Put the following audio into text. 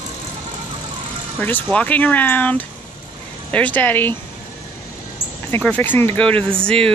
We're just walking around. There's Daddy. I think we're fixing to go to the zoo.